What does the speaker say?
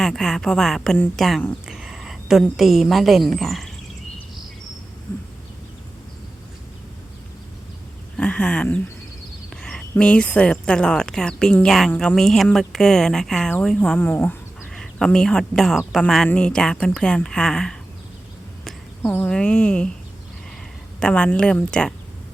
ค่ะ เพราะว่าเพิ่นจ้าง ดนตรีมาเล่นค่ะ อาหาร มีเสิร์ฟตลอดค่ะ ปิ้งย่างก็มีแฮมเบอร์เกอร์นะคะโอ้ยหัวหมู ก็มีฮอทดอกประมาณนี้จ้าเพื่อนๆค่ะ โอ้ย ตะวันเริ่มจะ